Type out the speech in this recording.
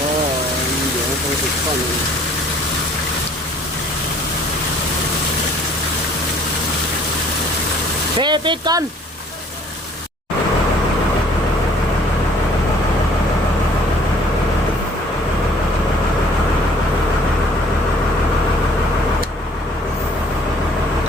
เดี๋ยวต้องปิดก่อน เทปิดก่อน.